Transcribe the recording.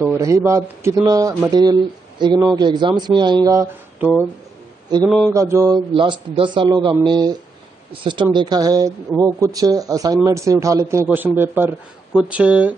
तो रही बात कितना मटेरियल इग्नू के एग्ज़ाम्स में आएगा, तो इग्नू का जो लास्ट 10 सालों का हमने सिस्टम देखा है वो कुछ असाइनमेंट से उठा लेते हैं क्वेश्चन पेपर, कुछ।